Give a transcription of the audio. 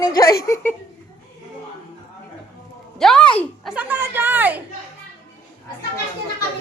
Ni Joy. Joy! Asan ka na, Joy? Basta kasya na kami.